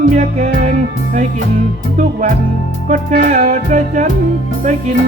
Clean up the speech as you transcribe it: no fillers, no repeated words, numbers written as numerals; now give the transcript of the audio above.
เมียแกงให้กินทุกวันกดแค่ใจฉันไปกิน